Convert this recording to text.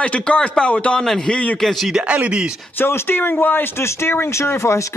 The car's powered on and here you can see the LEDs. So steering wise, the steering servo has